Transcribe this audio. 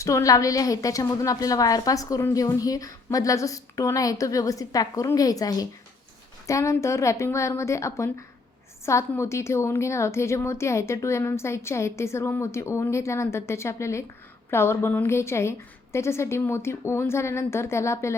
Stone लावलेले आहेत त्याच्यामधून आपल्याला वायर पास करून घेऊन ही मधला जो स्टोन आहे तो व्यवस्थित पॅक करून घ्यायचा आहे. त्यानंतर रॅपिंग वायरमध्ये आपण 7 मोती इथे ओवून घेणार आहोत. हे जे मोती आहेत ते 2 mm साईजचे आहेत. ते सर्व मोती ओवून घेतल्यानंतर त्याचे आपल्याला एक फ्लॉवर बनवून घ्यायचे आहे. त्याच्यासाठी मोती ओवून झाल्यानंतर त्याला आपल्याला